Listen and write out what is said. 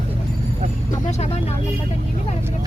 আপনার সবার নাম নাম্বারটা নিয়ে নেবেন।